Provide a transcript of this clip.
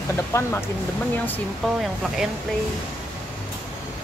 Ke depan makin demen yang simple, yang plug and play.